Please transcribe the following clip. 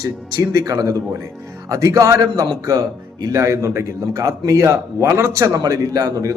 ചീന്തിക്കളഞ്ഞതുപോലെ അധികാരം നമുക്ക് ഇല്ല എന്നുണ്ടെങ്കിൽ, നമുക്ക് ആത്മീയ വളർച്ച നമ്മളിൽ ഇല്ല എന്നുണ്ടെങ്കിൽ.